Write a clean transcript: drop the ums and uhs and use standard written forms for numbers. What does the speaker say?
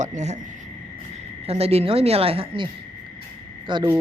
เนี่ยฮะ ชั้นใต้ดินก็ไม่มีอะไรฮะเนี่ย ก็ดู